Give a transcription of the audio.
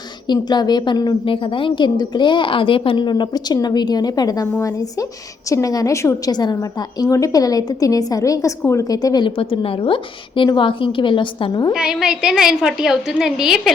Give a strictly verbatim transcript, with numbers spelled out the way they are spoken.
ఇంట్లో అవే పనులు ఉంటున్నాయి కదా, ఇంకెందుకులే అదే పనులు ఉన్నప్పుడు చిన్న వీడియోనే పెడదాము అనేసి చిన్నగానే షూట్ చేశాను అనమాట. ఇంకోండి పిల్లలైతే తినేశారు, ఇంకా స్కూల్కి అయితే వెళ్ళిపోతున్నారు. నేను వాకింగ్కి వెళ్ళొస్తాను. టైం అయితే నైన్ ఫార్టీ అవుతుందండి.